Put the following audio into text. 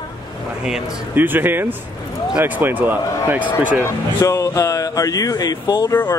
My hands. Use your hands? That explains a lot. Thanks, appreciate it. So, are you a folder or